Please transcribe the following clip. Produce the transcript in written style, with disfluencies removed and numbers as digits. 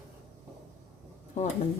ทอดมัน